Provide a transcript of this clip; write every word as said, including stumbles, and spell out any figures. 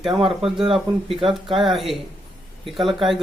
त्यामार्फत जर आपण पिकात काय आहे, पिकाला काय.